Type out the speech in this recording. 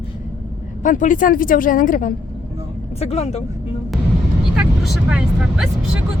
Pan policjant widział, że ja nagrywam. No. Zaglądał. No. I tak, proszę Państwa, bez przygód.